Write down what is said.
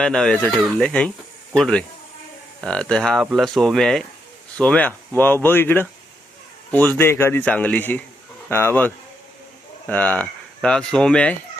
काय नाव याचं ठेवलेलं आहे? कोण रे? हा, तर हा आपला सोम्या आहे. सोम्या वा, बघ इकडं, पोच दे एखादी चांगलीशी. हा बघ, हा हा सोम्या आहे.